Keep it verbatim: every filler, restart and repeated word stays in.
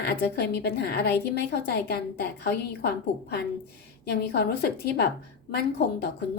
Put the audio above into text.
อาจจะเคยมีปัญหาอะไรที่ไม่เข้าใจกัน แต่เขายังมีความผูกพัน ยังมีความรู้สึกที่แบบมั่นคงต่อคุณ